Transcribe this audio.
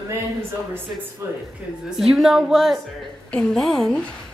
A man who's over 6 foot, because this You know what? Sir. And then.